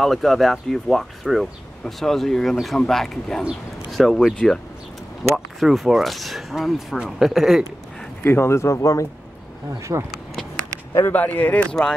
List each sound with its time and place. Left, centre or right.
0.0 s speech: centre
8.2 s speech: left
9.8 s speech: right
11.1 s speech: left